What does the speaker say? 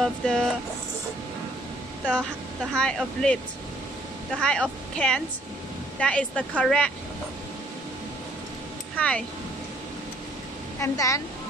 Of the height of lift, the height of can, that is the correct height. And then